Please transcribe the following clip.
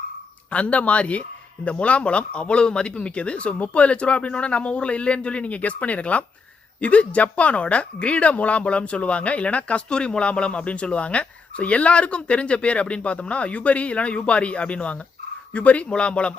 அந்த மாதிரி இந்த முலாம்பழம் அவ்வளவு மதிப்பு மிக்கது. ஸோ 30 லட்ச ரூபா அப்படின்னு நம்ம ஊரில் இல்லைன்னு சொல்லி நீங்கள் கெஸ் பண்ணியிருக்கலாம். இது ஜப்பானோட கிரீட முலாம்பழம்னு சொல்லுவாங்க, இல்லைன்னா கஸ்தூரி முலாம்பழம் அப்படின்னு சொல்லுவாங்க. ஸோ எல்லாருக்கும் தெரிஞ்ச பேர் அப்படின்னு பார்த்தோம்னா யுபரி இல்லைன்னா யுபாரி அப்படின்னுவாங்க. யுபரி முலாம்பழம்.